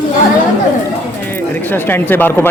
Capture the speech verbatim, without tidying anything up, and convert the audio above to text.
रिक्षा स्टँडचे बारको.